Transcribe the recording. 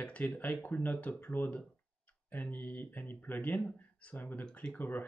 I could not upload any plugin, so I'm going to click over